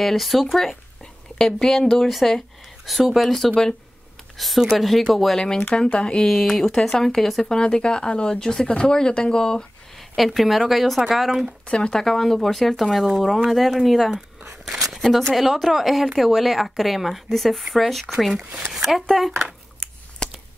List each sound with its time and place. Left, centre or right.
0.0 s speech: centre
10.1 s speech: centre
11.6 s speech: centre
11.9 s speech: centre
20.2 s a sound: centre